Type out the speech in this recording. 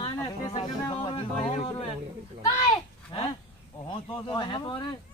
काय? हैं? ओ, तो है तो रे।